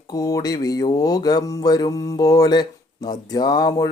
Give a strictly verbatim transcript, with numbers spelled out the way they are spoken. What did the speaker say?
കൂടി വിയോഗം വരും പോലെ നദ്യാമൊഴു.